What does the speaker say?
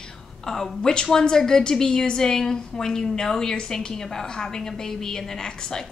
Which ones are good to be using when you know you're thinking about having a baby in the next like